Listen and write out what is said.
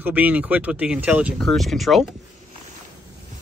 Being equipped with the intelligent cruise control.